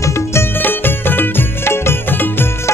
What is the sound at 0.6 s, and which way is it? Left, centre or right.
Music, left.